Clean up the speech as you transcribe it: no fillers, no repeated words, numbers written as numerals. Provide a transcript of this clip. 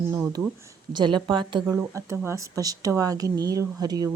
ಅನ್ನೋದು ಜಲಪಾತಗಳು ಅಥವಾ ಸ್ಪಷ್ಟವಾಗಿ ನೀರು ಹರಿಯುವುದು.